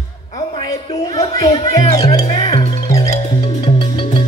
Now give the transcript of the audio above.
เอาใหม่ดูเขาจูบแก้มกันแม่